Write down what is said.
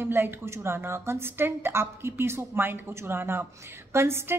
Light को चुराना, constant आपकी piece of mind को चुराना, कंस्टेंट।